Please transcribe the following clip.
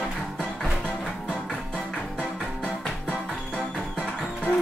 (no speech)